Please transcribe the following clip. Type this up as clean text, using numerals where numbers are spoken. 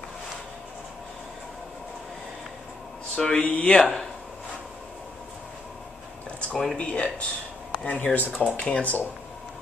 So yeah, that's going to be it. And here's the call cancel.